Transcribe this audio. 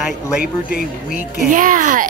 Labor Day weekend. Yeah.